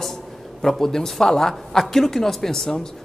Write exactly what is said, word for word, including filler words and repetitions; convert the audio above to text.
Para podermos falar aquilo que nós pensamos.